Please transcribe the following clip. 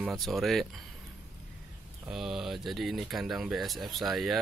Selamat sore. Jadi ini kandang BSF saya.